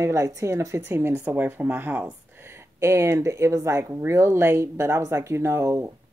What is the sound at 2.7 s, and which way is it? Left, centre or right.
Speech, right.